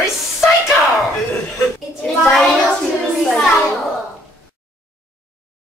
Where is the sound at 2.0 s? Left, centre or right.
Centre.